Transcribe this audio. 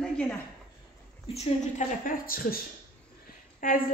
Yenə üçüncü tərəfə çıxış. Əzizlər.